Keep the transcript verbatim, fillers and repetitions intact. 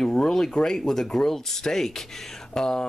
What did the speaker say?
Really great with a grilled steak. Um,